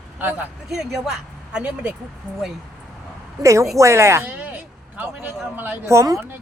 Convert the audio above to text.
ก็คิดอย่างเดียวว่า อันนี้มันเด็กคุกควย เด็กเขาคุยอะไรอ่ะ เขาไม่ได้ทำอะไรเดือด ผม ร้อนให้